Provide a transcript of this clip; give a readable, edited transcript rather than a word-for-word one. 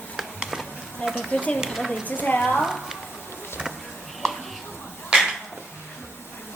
네, 백조TV 잘하고 있으세요.